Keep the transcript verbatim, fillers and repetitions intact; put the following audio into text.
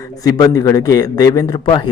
ಸಿಬ್ಬಂದಿಗಳಿಗೆ Devendrappa.